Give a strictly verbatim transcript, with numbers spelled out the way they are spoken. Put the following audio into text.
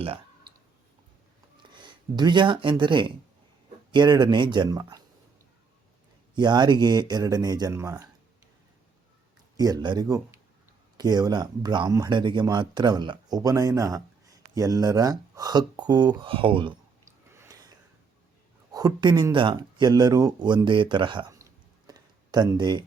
ದ್ವಿಜ ಎಂದರೆ ಎರಡನೇ ಜನ್ಮ. ಯಾರಿಗೆ ಎರಡನೇ ಜನ್ಮ? ಎಲ್ಲರಿಗೂ, ಕೇವಲ ಬ್ರಾಹ್ಮಣರಿಗೆ ಮಾತ್ರವಲ್ಲ. ಉಪನಯನ ಎಲ್ಲರ ಹಕ್ಕು ಹೌದು. ಹುಟ್ಟಿನಿಂದ ಎಲ್ಲರೂ ಒಂದೇ ತರಹ. ತಂದೆ.